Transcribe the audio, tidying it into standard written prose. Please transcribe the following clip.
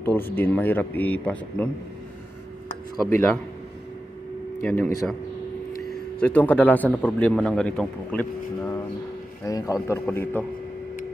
Tools din, mahirap ipasok doon. Sa kabila, yan yung isa. So ito ang kadalasan na problema ng ganitong forklift na na-encounter ko dito.